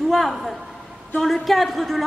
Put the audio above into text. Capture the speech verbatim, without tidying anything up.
Doivent, dans le cadre de leur